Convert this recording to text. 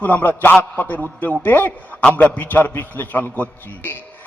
আমরা জাতপাতের ঊর্ধ্বে উঠে আমরা বিচার বিশ্লেষণ করছি।